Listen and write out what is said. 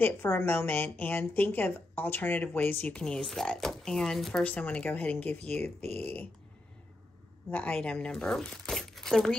Sit for a moment and think of alternative ways you can use that. And first I want to go ahead and give you the item number. The